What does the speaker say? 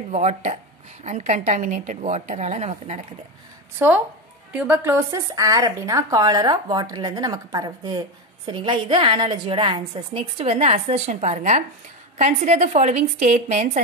Water, அன்கண்டாமினேட்டட் வாட்டரால் நமக்கு நடக்குது. So tuberculosis ஏர் அப்படின்னா காலரா வாட்டர்லேருந்து நமக்கு பரவுது. சரிங்களா? இது அனாலஜியோட ஆன்சர்ஸ். நெக்ஸ்ட் வந்து அசர்ஷன் பாருங்க. Consider the following statements.